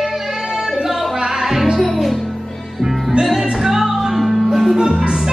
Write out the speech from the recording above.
Feeling's alright, then it's gone.